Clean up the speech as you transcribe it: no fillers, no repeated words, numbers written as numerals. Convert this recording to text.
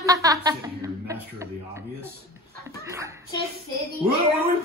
Sitting here, master of the obvious. Just sitting there.